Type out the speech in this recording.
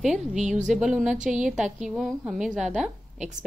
फिर रीयूजेबल होना चाहिए ताकि वो हमें ज़्यादा एक्सपेंसिव।